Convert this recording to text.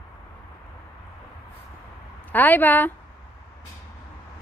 Aiba.